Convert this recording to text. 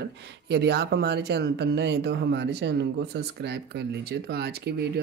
यदि आप हमारे चैनल पर नए हैं तो हमारे चैनल को सब्सक्राइब कर लीजिए। तो आज की वीडियो।